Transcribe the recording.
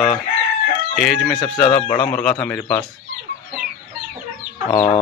As में सबसे ज़्यादा बड़ा मुर्गा था मेरे पास। और।